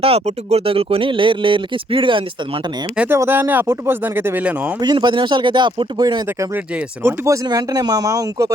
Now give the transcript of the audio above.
ఆ పొట్టుకు కూడా తగులుకొని layer లేయర్లకి speed గా అందిస్తుంది మంటని. అయితే ఉదయాన్నే ఆ పొట్టు పోసి దానికైతే వెళ్ళాను. పోయిన 10 నిమిషాలకైతే ఆ పొట్టు పోయడం అయితే కంప్లీట్ చేసాను. పొట్టు పోసిన వెంటనే మా మామ ఇంకో